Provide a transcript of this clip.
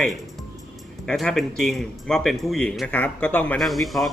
และถ้าเป็นจริงว่าเป็นผู้หญิงนะครับ ก็ต้องมานั่งวิเคราะห์